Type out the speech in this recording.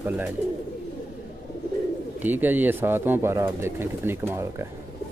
पल्ला है जी। ठीक है जी, ये सातवां पारा आप देखें कितनी कमाल का है।